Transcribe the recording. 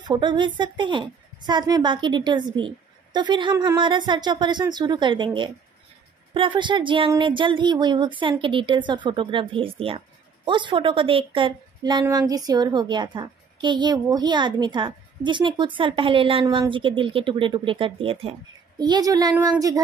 Photo भेज सकते हैं, साथ में बाकी डिटेल्स भी, तो फिर हम हमारा सर्च ऑपरेशन शुरू कर देंगे। प्रोफेसर जियांग ने जल्द ही वुई वुक्सियान के डिटेल्स और फोटोग्राफ भेज दिया। उस फोटो को देखकर लान वांगजी श्योर हो गया था कि ये वही आदमी था जिसने कुछ साल पहले लान वांगजी के दिल के टुकड़े टुकड़े कर दिए थे। ये जो लान वांगजी घर